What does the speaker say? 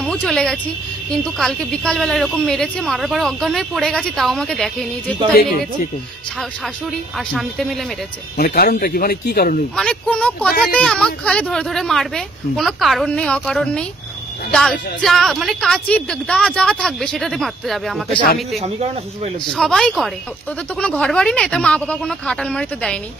চলে গেছি, কিন্তু কালকে বিকালবেলা এরকম মেরেছে, মারার পরে অজ্ঞান হয়ে পড়ে গেছি, তাও আমাকে দেখেনি যে কোথায় লেগেছে। শাশুড়ি আর স্বামীতে মিলে মেরেছে। মানে কারণটা কি, মানে কি কারণে? মানে কোনো কথাতেই আমাকে খালি ধরে ধরে মারবে, কোনো কারণ নেই অকারণ নেই। মানে কাঁচি দা যা থাকবে সেটাতে মারতে যাবে আমাকে স্বামীতে। সবাই করে, ওদের তো কোনো ঘর বাড়ি নেই, তার মা বাবা কোনো খাট আলমারি তো দেয়নি।